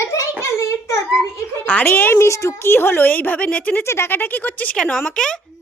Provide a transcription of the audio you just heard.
আরে এই মিষ্টু, কি হলো? এইভাবে নেচে নেচে ডাকাডাকি করছিস কেন আমাকে?